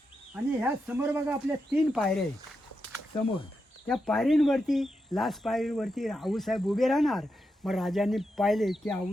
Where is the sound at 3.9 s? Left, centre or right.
Centre.